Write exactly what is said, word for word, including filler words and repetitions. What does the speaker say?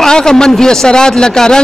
هغه منفي اثرات لکه رنګ.